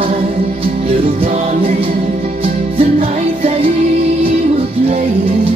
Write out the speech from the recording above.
Little darling, the night they were playing.